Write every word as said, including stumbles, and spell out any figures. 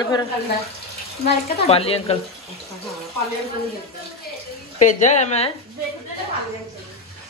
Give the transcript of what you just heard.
फिर। मैं क्या? पाली अंकल। हाँ, पाली अंकल। भेजा है मैं। देखते। पाली अंकल।